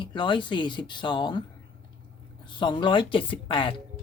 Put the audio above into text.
142 278